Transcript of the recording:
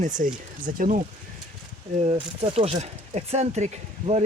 Цей затягнув. Це теж ексцентрик.